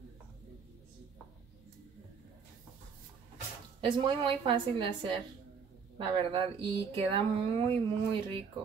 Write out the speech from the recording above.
Es muy muy fácil de hacer, la verdad, y queda muy muy rico.